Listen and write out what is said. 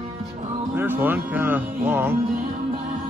There's one, kind of long.